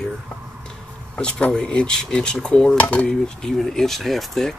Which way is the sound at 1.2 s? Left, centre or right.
Centre.